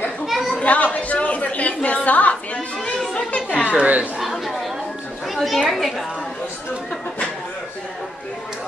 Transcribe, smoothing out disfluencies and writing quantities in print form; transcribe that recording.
Yeah, she is eating this up, isn't she? Look at that. She sure is. Oh, there you go.